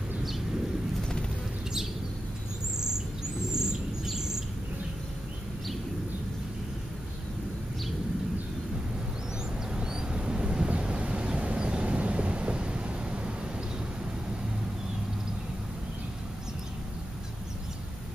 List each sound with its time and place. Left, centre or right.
3.5 s bird: centre
9.8 s vehicle: right